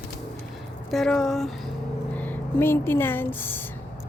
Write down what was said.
Pero, maintenance.